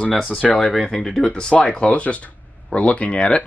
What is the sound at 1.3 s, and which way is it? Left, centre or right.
Speech, left.